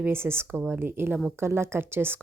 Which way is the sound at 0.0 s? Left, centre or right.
Right.